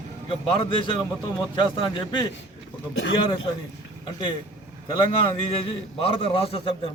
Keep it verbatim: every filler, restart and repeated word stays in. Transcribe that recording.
ఇక భారతదేశంలో మొత్తం మొత్తం చేస్తా అని చెప్పి ఒక బీఆర్ఎస్ అని, అంటే తెలంగాణ తీసేసి భారత రాష్ట్ర సమితి.